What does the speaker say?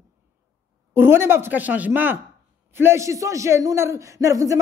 Rione mba pvutsuka changement. Fléchissons genoux, na rivundze.